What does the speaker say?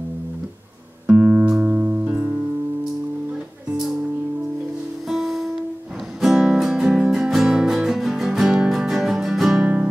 (no speech)